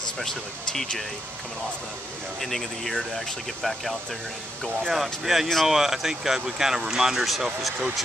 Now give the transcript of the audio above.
Especially like TJ coming off the ending of the year to actually get back out there and go off that experience. Yeah, you know, I think we kind of remind ourselves as coaches.